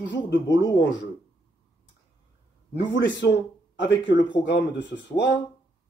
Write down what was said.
Toujours de beaux lots en jeu. Nous vous laissons avec le programme de ce soir.